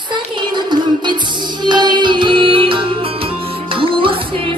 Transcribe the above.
반짝이는 눈빛이 무엇을.